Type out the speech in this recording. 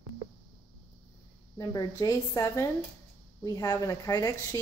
Number J7, we have an Kydex sheath.